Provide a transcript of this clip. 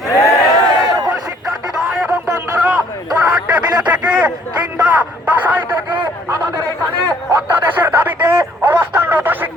সকল শিক্ষার্থী ভাই এবং বন্ধুরা পড়ার টেবিলে থেকে কিংবা বাসায় থেকে আমাদের এখানে অধ্যাদেশের দাবিতে অবস্থানরত।